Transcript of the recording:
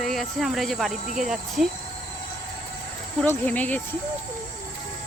হয়ে গেছে, আমরা এই যে বাড়ির দিকে যাচ্ছি, পুরো ঘেমে গেছি।